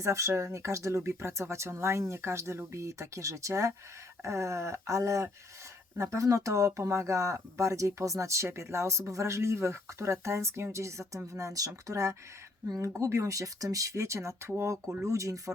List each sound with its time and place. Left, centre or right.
0.0 s speech: right